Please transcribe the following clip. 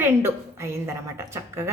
2 అయిందనమాట. చక్కగా.